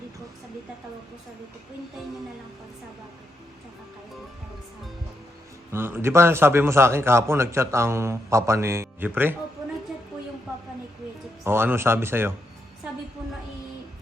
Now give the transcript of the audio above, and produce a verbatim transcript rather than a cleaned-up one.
Po, sabi tatawag po, sabi ko, hintayin niyo na lang pag Sabado. Tsaka kayo magtawag sa akin. Mm, di ba sabi mo sa akin kahapon nagchat ang papa ni Jeffrey? Opo, nagchat po yung papa ni Kuya Jeff. O anong sabi sa'yo? Sabi po na i